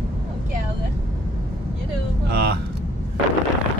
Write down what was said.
Chào kìa. Dễ thương quá. À.